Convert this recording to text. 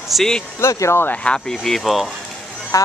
See? Look at all the happy people.